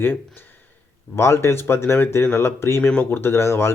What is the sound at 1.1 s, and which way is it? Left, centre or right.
Speech, left.